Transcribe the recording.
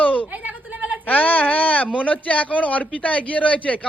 এই দেখো তুলে ফেলেছি। হ্যাঁ হ্যাঁ, মনে হচ্ছে এখন অর্পিতা এগিয়ে রয়েছে।